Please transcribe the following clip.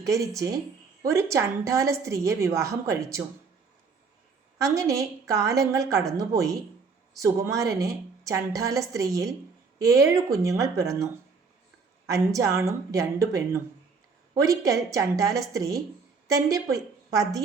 ധിക്കരിച്ച് ഒരു ചണ്ഡാല സ്ത്രീയെ വിവാഹം കഴിച്ചു. അങ്ങനെ കാലങ്ങൾ കടന്നുപോയി. സുകുമാരന് ചണ്ഡാല സ്ത്രീയിൽ 7 കുഞ്ഞുങ്ങൾ പിറന്നു. 5 ആണും 2 പെണ്ണും. ഒരിക്കൽ ചണ്ഡാല സ്ത്രീ തന്റെ പതി.